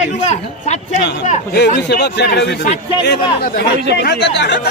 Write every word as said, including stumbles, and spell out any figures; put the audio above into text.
सातशे. ए, वीसशे बघ, शेकडा वीसशे. सातशे.